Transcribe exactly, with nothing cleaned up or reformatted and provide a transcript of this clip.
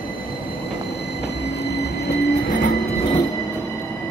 (no speech)